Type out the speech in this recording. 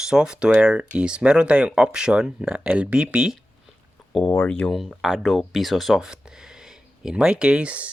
Software is meron tayong option na LBP or yung Adobe Pisosoft. In my case,